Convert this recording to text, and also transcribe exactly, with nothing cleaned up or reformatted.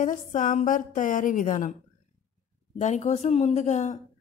లేదా సాంబార్ తయారీ విధానం. దానికోసం ముందుగా